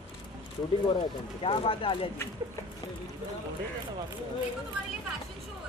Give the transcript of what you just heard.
Shooting हो रहा है. क्या बात है आलिया जी. देखो, तुम्हारे लिए फैशन शो.